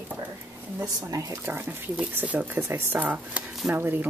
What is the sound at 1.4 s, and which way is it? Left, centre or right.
Speech, right.